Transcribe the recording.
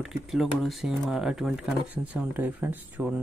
కిట్లో కూడా సేమ్ అటువంటి కనెక్షన్స్ ఉంటాయి ఫ్రెండ్స్, చూడండి.